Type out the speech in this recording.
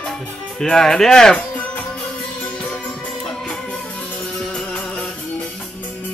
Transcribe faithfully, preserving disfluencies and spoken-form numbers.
Ya, D F.